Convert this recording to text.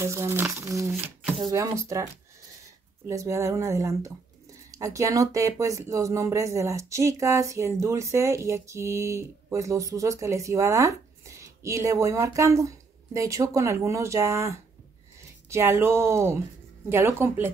Les voy a mostrar, les voy a dar un adelanto. Aquí anoté pues los nombres de las chicas y el dulce, y aquí pues los usos que les iba a dar y le voy marcando. De hecho, con algunos ya lo completé.